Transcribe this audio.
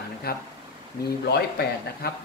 นะครับ มี108นะครับ